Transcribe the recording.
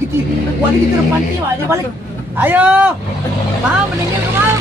Gitu. Wali gitu panti, Pak. Dia balik. Ayo. Mau meninggal ke mau.